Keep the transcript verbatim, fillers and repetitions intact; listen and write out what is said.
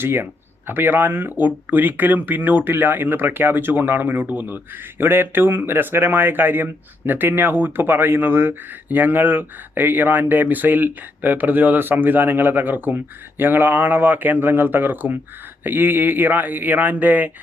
ചെയ്യണം. അപ്പോൾ Iran O- ഒരിക്കലും പിന്നോട്ടില്ല എന്ന് പ്രഖ്യാപിച്ചുകൊണ്ടാണ് മുന്നോട്ട് പോകുന്നത്. ഇവിടെ ഏറ്റവും രസകരമായ കാര്യം, നെതന്യാഹു ഇപ്പോൾ പറയുന്നത് ഞങ്ങൾ ഇറാന്റെ മിസൈൽ ഏഹ്, പ്രതിരോധ സംവിധാനങ്ങളെ തകർക്കും, ഞങ്ങൾ ആണവ കേന്ദ്രങ്ങൾ തകർക്കും, ഈ ഈ ഇറാ ഇറാന്റെ.